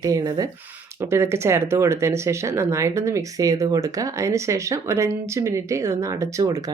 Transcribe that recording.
ചെയ്യണത്. അപ്പോൾ ഇതൊക്കെ ചേർത്ത് കൊടുത്തതിന് ശേഷം നന്നായിട്ടൊന്ന് മിക്സ് ചെയ്ത് കൊടുക്കുക. അതിന് ശേഷം ഒരു 5 മിനിറ്റ് ഇതൊന്ന് അടച്ചു കൊടുക്കുക.